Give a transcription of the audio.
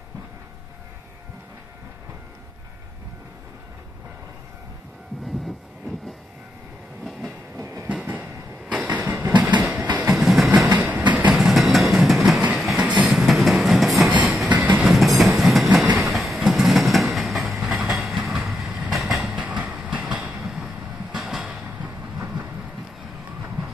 (no speech)